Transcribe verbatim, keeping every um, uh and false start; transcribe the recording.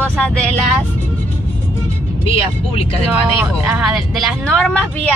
Cosas de las vías públicas, del manejo. Ajá, de, de las normas viales.